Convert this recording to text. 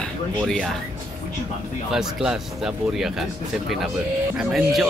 बरिया, first class, जा बरियाखा चेम्पियनाबो। I'm enjoy.